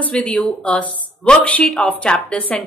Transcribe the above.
With you a worksheet of chapters and